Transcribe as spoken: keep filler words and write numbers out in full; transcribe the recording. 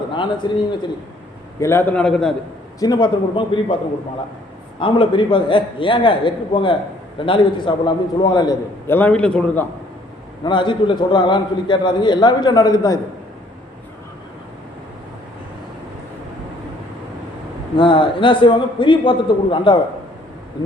நானும் சரி நீங்களும் சரி, எல்லா இடத்துலையும் நடக்கிறது தான் அது. சின்ன பாத்திரம் கொடுப்பாங்க, பெரிய பாத்திரம் கொடுப்பாங்களா? ஆம்பளை பெரிய பாத்திரம், ஏ ஏங்க எட்டு போங்க ரெண்டு நாளைக்கு வச்சு சாப்பிடலாம் அப்படின்னு சொல்லுவாங்களா இல்லையா? அது எல்லா வீட்லையும் சொல்கிறது தான். என்னடா அஜித் வீட்டில் சொல்கிறாங்களான்னு சொல்லி கேட்டுறாதீங்க, எல்லா வீட்லையும் நடக்குது தான் இது. என்ன செய்வாங்க, பெரிய பாத்திரத்தை கொடுக்குற அண்டாவை.